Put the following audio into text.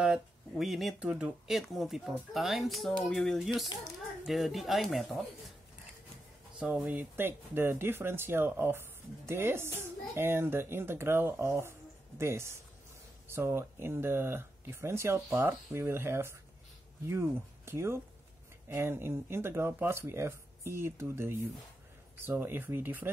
We need to do it multiple times, so we will use the DI method. So we take the differential of this and the integral of this. So in the differential part we will have u cube, and in integral part we have e to the u. So if we differentiate